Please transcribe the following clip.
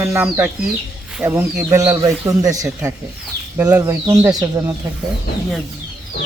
নামটা কি এবং কি বেলাল ভাই কোন দেশে থাকে? বেলাল ভাই কোন দেশে যেন থাকে?